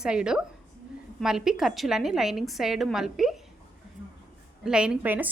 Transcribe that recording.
Side మలిపి ఖర్చులన్నీ lining side మలిపి lining పైన.